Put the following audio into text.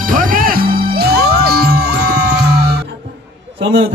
सम्झना।